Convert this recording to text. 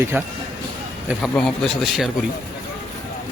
দেখা, তাই ভাবলাম আপনাদের সাথে শেয়ার করি।